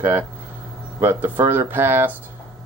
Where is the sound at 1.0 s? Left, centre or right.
Right.